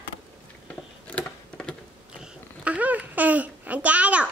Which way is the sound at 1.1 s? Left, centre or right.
Centre.